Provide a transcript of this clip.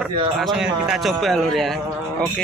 Langsung kita coba lur ya. Oke.